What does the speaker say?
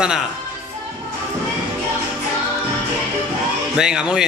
Nada. Venga, muy bien.